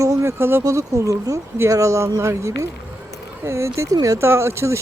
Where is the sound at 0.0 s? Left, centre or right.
Right.